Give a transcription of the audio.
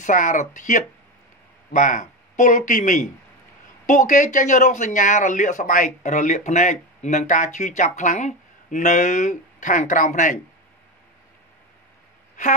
សារធាតុបាទពុលគីមី។ ពួកគេចេញរោគសញ្ញារលាកស្បែក រលាកភ្នែក និងការឈឺចាប់ខ្លាំងនៅខាងក្រោមភ្នែក។